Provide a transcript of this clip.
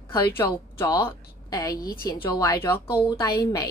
佢做咗以前做壞咗高低眉。